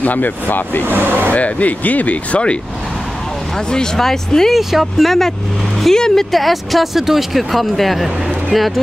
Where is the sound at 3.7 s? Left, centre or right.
Centre.